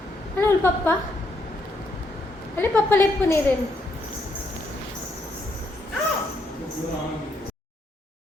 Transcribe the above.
ಅಲ್ಲ ಪಪ್ಪ, ಅಲ್ಲೇ ಪಪ್ಪ ಲೆಪ್ಪು ನೀರೇನು.